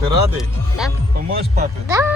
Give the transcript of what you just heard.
Ти радий? Да. Поможеш папі? Да.